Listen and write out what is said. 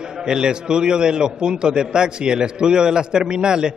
El estudio de los puntos de taxi, el estudio de las terminales.